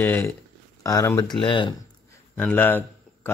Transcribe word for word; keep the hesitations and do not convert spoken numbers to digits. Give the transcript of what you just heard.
ஆரம்பத்தில் நல்லா.